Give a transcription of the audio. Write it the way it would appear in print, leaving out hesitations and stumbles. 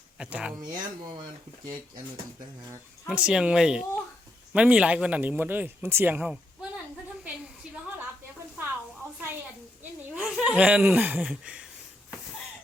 อาจารย์ บ่แม่นบ่แม่นกุญแจอันนั้นอีกต่างหาก มันเสี่ยงไว้ มันมีหลายกว่านั้นอีกหมดเอ้ยมันเสี่ยงเฮา เมื่อนั้นเพิ่นทำเป็นคิดว่าเฮาหลับเดี๋ยวเพิ่นเฝ้าเอาใส่อันนี้ แม่น